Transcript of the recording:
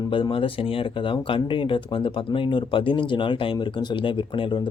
9 மாதம் சனியாக இருக்கிறதாகவும் கன்றுன்றதுக்கு வந்து பார்த்தோம்னா இன்னொரு 15 நாள் டைம் இருக்குன்னு சொல்லி தான் விற்பனையாளர் வந்து.